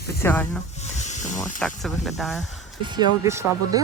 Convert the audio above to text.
Спеціально. Тому ось так це виглядає. Ось я обійшла будинок.